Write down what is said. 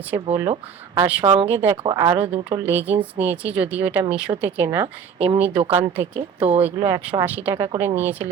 বলো। আর সঙ্গে দেখো আরও দুটো লেগিংস নিয়েছি, যদিও এটা মিশোতে কেনা, এমনি দোকান থেকে। তো এগুলো 180 টাকা করে নিয়েছে।